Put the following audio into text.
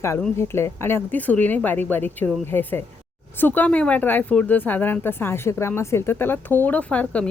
काढून घेतलं आहे आणि अगदी सुरीने बारीक बारीक चिरून घ्यायचं आहे. सुकामेवा ड्रायफ्रूट जर साधारणतः 600 ग्राम असेल तर त्याला थोडंफार कमी.